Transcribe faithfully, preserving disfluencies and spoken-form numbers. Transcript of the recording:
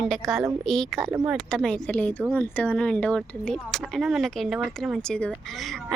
ఎండాకాలం ఏ కాలమో అర్థమవుతలేదు, అంతగానో ఎండ కొడుతుంది. అయినా మనకు ఎండ కొడితేనే మంచిది కదా.